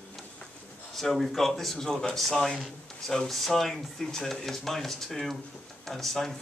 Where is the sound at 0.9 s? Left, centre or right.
Centre.